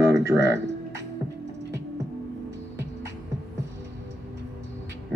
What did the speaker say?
Not a dragon.